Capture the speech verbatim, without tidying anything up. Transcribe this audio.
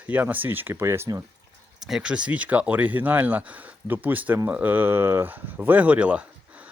Я на свічки поясню. Якщо свічка оригінальна, допустим, е- вигоріла,